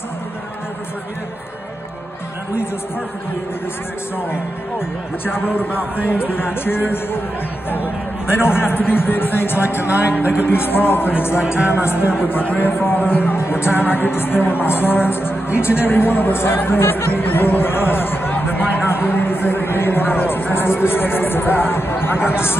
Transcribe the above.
Something that I'll never forget. That leads us perfectly into this next song, which I wrote about things that I cherish. They don't have to be big things like tonight. They could be small things like time I spent with my grandfather or time I get to spend with my sons. Each and every one of us have things that mean the world to us that might not mean anything to anyone else. And that's what this next one's about. I got to